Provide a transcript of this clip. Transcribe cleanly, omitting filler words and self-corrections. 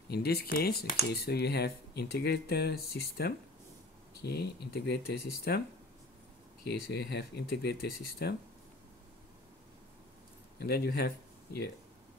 In this case, okay, so you have integrator system. Okay, integrator system. Okay, so you have integrator system, and then you have, yeah,